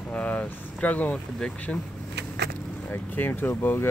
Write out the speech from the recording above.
Struggling with addiction. I came to Iboga.